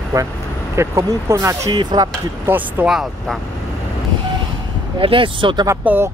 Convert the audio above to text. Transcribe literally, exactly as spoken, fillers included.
Che è comunque una cifra piuttosto alta. E adesso tra poco